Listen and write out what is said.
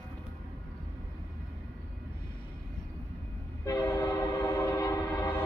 (no speech)